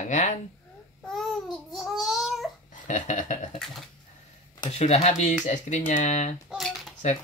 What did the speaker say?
Jangan. Dingin. Sudah habis es krimnya.